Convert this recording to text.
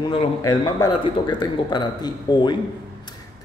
El más baratito que tengo para ti hoy.